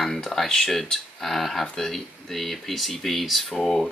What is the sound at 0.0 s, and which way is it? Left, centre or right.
Speech, centre.